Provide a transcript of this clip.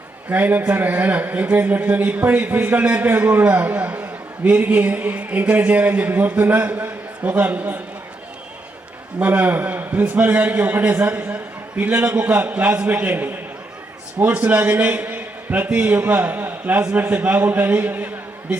కాయనం sir, ఆయన ఎంకరేజ్మెంట్తో ఇప్పటి physical director కూడా వీరికి ఎంకరేజ్ చేయాలని చెప్పి కోరుతున్నా. ఒక మన ప్రిన్సిపల్ గారికి ఒకటే సార్, పిల్లలకు ఒక క్లాస్ పెట్టండి. స్పోర్ట్స్ లాగానే ప్రతి ఒక్క క్లాస్ పెడితే బాగుంటుంది.